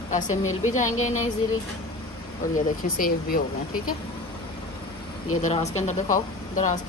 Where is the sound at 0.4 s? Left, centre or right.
Left.